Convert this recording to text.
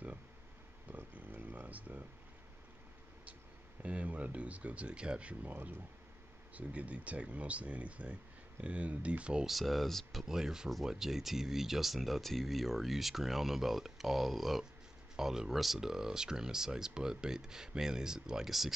Though, but minimize that. And what I do is go to the capture module, so get detect mostly anything. And the default says player for what, JTV, Justin.tv, or Ustream. I don't know about all the rest of the streaming sites, but mainly it's like a